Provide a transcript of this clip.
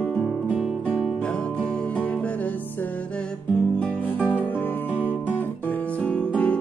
Nati per essere puri, Gesù.